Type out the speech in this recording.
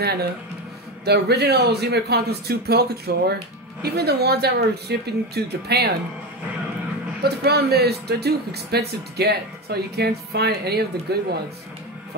The original Xenoblade Chronicles 2 Pro Controller, even the ones that were shipping to Japan. But the problem is, they're too expensive to get, so you can't find any of the good ones.